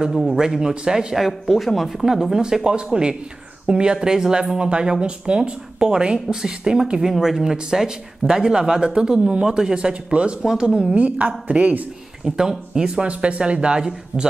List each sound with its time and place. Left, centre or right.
0.1 s speech: centre
0.4 s speech: centre
11.0 s speech: right
12.4 s speech: centre